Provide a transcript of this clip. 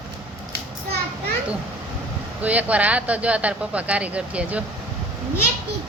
તું એકવાર આ તો જો, તારા પપ્પા કારીગર થયા જો.